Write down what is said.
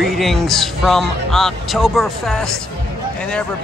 Greetings from Oktoberfest and ever.